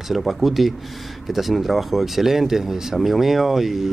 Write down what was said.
Marcelo Pascutti, que está haciendo un trabajo excelente, es amigo mío y